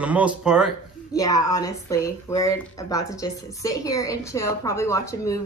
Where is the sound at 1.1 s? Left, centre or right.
Centre.